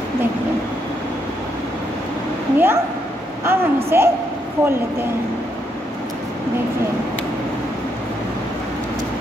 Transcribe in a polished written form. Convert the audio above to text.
देखिए भैया, अब हम इसे खोल लेते हैं। देखिए।